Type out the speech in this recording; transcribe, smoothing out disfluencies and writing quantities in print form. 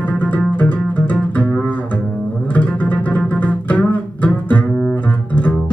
(no speech)